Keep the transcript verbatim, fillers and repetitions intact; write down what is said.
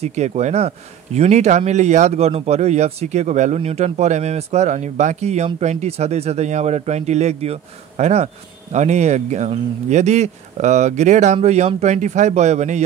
एफसिकेको होइन। युनिट हामीले याद गर्नु पर्यो, एफसिकेको value newton per mm square. अनि बाँकी यम ट्वेन्टी छँदैछ त यहाँबाट ट्वेन्टी लेखिदियो होइन। अनि यदि ग्रेड हाम्रो यम ट्वेन्टी फाइभ भयो भने।